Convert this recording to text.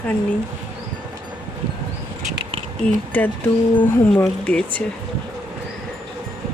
আর নেই। এইটা তো হোমওয়ার্ক দিয়েছে।